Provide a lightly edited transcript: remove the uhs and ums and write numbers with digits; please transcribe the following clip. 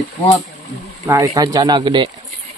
Nah, ikan channa gede.